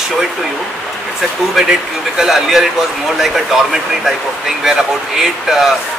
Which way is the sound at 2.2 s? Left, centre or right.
Centre.